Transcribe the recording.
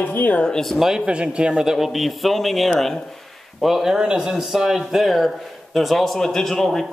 Here is night vision camera that will be filming Aaron. While Aaron is inside there, there's also a digital